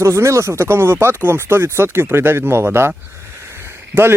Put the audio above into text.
Зрозуміло, що в такому випадку вам 100% прийде відмова. Да? Далі.